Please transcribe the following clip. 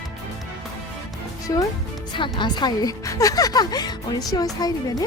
10월 4일. 오늘 10월 4일이면은.